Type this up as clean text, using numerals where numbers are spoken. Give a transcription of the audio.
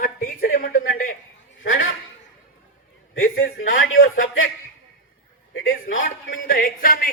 Teacher ఏమంటుందంటే, "Shut up, this is not your subject, it is not coming the exam."